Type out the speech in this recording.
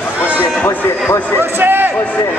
Push it, push it, push it. Push it. Push it.